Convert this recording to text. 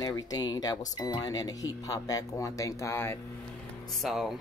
Everything that was on, and the heat popped back on, thank God. So.